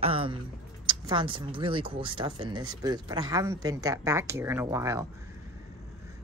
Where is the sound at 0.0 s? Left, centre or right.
Centre.